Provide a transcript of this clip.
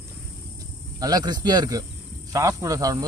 நல்லா கிறிஸ்பியாக இருக்குது. சாஸ் கூட சாப்பிடும்போது.